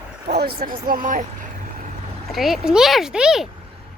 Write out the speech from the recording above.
Палець зараз зламаю. Три. Ні, жди!